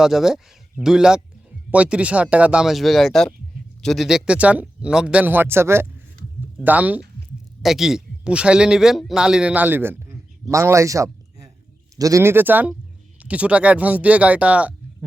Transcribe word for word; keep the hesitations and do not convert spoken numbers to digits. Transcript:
যাবে। দুই লাখ পঁয়ত্রিশ হাজার টাকা দাম আসবে গাড়িটার। যদি দেখতে চান নক দেন হোয়াটসঅ্যাপে। দাম একই, পুষাইলে নেবেন, না নিলে না নেবেন, বাংলা হিসাব। যদি নিতে চান কিছু টাকা অ্যাডভান্স দিয়ে গাড়িটা।